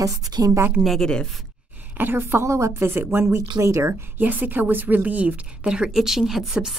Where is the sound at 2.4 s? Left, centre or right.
Right.